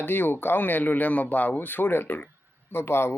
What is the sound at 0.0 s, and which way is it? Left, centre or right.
Speech, left.